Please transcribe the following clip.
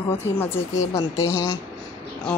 बहुत ही मज़े के बनते हैं।